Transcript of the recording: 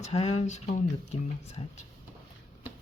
자연스러운 느낌만 살짝.